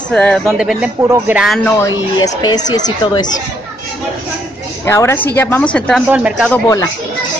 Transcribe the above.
Donde venden puro grano y especies y todo eso. Y ahora sí ya vamos entrando al mercado Bola.